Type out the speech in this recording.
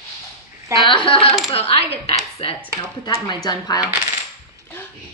So I get that set. I'll put that in my done pile.